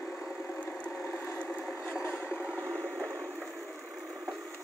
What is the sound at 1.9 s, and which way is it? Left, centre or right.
Vehicle, centre.